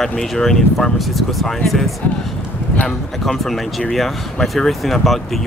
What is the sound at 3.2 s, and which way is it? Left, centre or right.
Speech, centre.